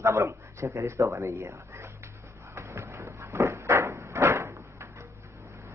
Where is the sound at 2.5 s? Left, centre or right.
Right.